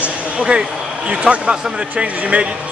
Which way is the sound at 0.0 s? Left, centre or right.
Centre.